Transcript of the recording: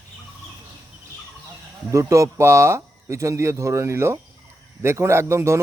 দুটো পা পিছন দিয়ে ধরে নিল। দেখুন একদম ধনু।